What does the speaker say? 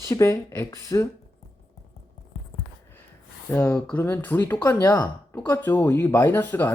10의 x. 자, 그러면 둘이 똑같냐? 똑같죠. 이게 마이너스가.